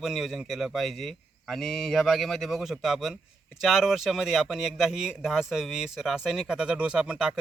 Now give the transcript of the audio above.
पण नियोजन केलं पाहिजे. आणि ह्या बागेमध्ये बघू शकतो आपण, 4 वर्षामध्ये आपण एकदाही 10-26 रासायनिक खताचा डोस आपण टाकत.